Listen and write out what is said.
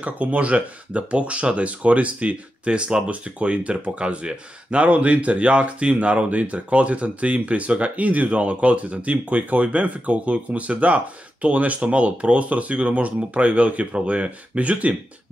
Kako može da pokuša da iskoristi te slabosti koje Inter pokazuje. Naravno da je Inter jak tim, naravno da je Inter kvalitetan tim, prije svega individualno kvalitetan tim koji kao i Benfica, ukoliko mu se da to nešto malo prostora, sigurno može da mu pravi velike probleme. Međutim,